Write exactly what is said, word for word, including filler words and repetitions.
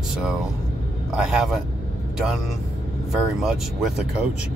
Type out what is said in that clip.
So I haven't done very much with a coach.